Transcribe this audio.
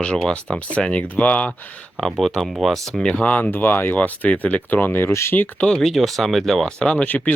Може, у вас там Scenic 2, або там у вас Megane 2 і у вас стоїть електронний ручник, то відео саме для вас. Рано чи пізно.